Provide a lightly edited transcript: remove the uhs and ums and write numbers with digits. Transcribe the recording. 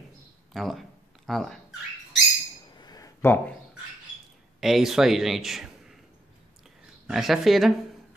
Olha lá, olha lá. Bom, é isso aí, gente. Essa é a feira.